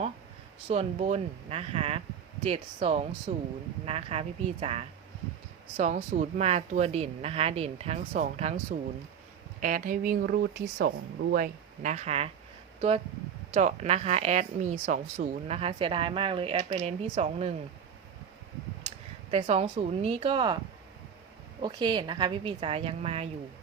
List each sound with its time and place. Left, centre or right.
0.7 s speech: right
9.6 s speech: right
13.5 s speech: right
19.3 s speech: right
21.6 s speech: centre